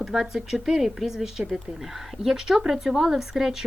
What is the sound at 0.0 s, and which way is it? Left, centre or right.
A woman's voice, centre.